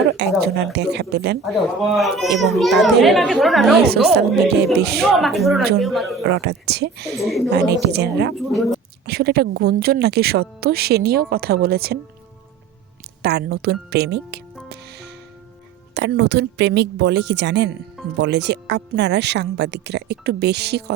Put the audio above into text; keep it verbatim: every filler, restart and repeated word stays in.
একজনের দেখা পেলেন এবং তাদের নিয়ে সোশ্যাল মিডিয়ায় বেশ গুঞ্জন রটাচ্ছে নেটিজেনরা। আসলে এটা গুঞ্জন নাকি সত্য সে নিয়েও কথা বলেছেন তার নতুন প্রেমিক। তার নতুন প্রেমিক বলে কি জানেন? বলে যে আপনারা সাংবাদিকরা একটু বেশি।